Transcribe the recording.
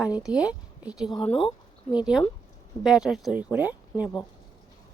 পানি দিয়ে একটি ঘন মিডিয়াম ব্যাটার তৈরি করে নেব।